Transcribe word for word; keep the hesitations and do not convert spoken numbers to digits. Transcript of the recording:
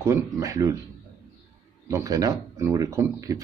يكون محلول. Donc أنا نوريكم كيف.